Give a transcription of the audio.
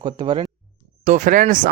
করতে পারেন। তো ফ্রেন্ডস।